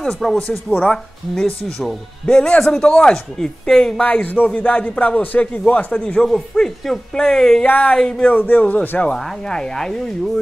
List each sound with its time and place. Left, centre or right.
0.0 s speech: centre
2.2 s speech: centre
4.0 s speech: left
5.9 s speech: left
7.6 s speech: left
9.1 s speech: centre